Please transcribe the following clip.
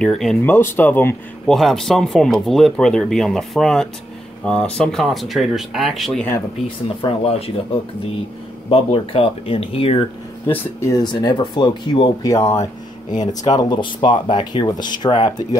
And most of them will have some form of lip, whether it be on the front. Some concentrators actually have a piece in the front that allows you to hook the bubbler cup in here. This is an Everflo QOPI, and it's got a little spot back here with a strap that you